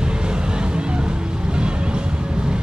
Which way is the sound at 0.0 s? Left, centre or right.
Centre.